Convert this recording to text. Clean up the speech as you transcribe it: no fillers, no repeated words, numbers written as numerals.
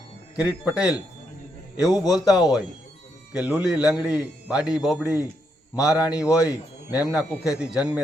કિરીટ પટેલ એવું બોલતા હોય કે લુલી લંગડી બાડી બોબડી મહારાણી હોય ને એમના કુખેથી જન્મે.